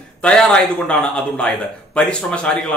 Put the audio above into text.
തയ്യാറായതുകൊണ്ടാണ് അതുണ്ടായത്. പരിശ്രമശാലികളായ